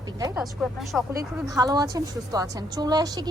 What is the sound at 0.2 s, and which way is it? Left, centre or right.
A woman's voice, centre.